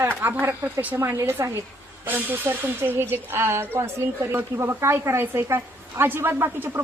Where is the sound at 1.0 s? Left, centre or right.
Right.